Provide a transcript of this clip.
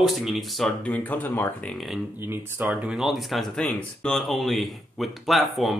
Posting, you need to start doing content marketing, and you need to start doing all these kinds of things, not only with the platform,